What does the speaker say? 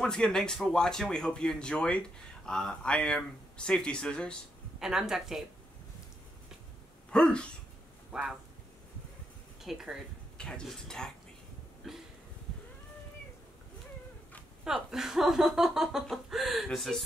Once again, thanks for watching. We hope you enjoyed. I am Safety Scissors. And I'm Duct Tape. Peace! Wow. Okay, Kurt. Cat just attacked me. Oh. This is